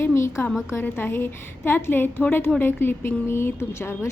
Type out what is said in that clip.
मी कामं करत आहे त्यातले थोडे थोडे क्लिपिंग मी तुमच्याबरोबर.